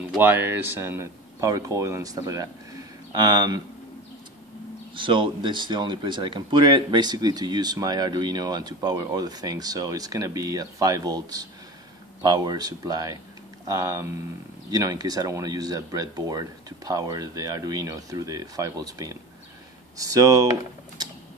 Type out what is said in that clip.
Wires and power coil and stuff like that. So this is the only place that I can put it, basically to use my Arduino and to power other things. So it's gonna be a 5 volts power supply, you know, in case I don't want to use that breadboard to power the Arduino through the 5 volts pin. So